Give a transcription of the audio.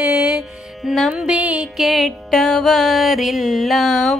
ನಂಬಿ ಕೆಟ್ಟವರಿಲ್ಲ.